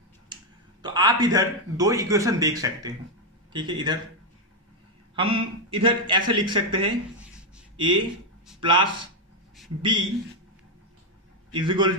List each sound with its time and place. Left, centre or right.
0.3 s finger snapping: centre
0.8 s a man's voice: centre
5.1 s a man's voice: centre
11.5 s a man's voice: centre